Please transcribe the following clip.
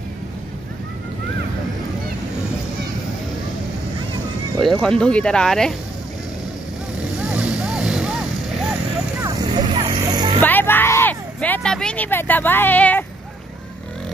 वो देखो अंधों की तरह आ रहे। बाय बाय, मैं तभी नहीं बैठा, बाय।